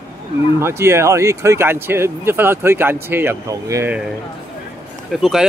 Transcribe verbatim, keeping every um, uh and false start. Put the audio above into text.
唔係知啊，可能啲區間車，唔知分開區間車又唔同嘅。你估計。